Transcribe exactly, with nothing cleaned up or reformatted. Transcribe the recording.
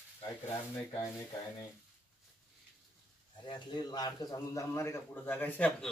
काय क्रॅम नाही, काय नाही, काय नाही. अरे, असले नाटकं सांगून जमणार आहे का? पुढे जगायचं आपल्याला.